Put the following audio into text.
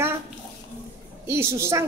Y su